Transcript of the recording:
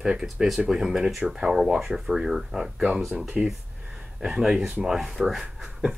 Pick. It's basically a miniature power washer for your gums and teeth, and I use mine for